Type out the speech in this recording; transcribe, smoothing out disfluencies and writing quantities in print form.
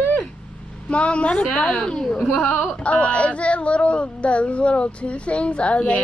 Mom, let it bite you. Well, oh, is it those little two things? Are they?